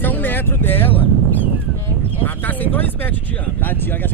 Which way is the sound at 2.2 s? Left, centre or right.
Left.